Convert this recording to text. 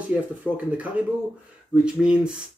You have the frog and the caribou, which means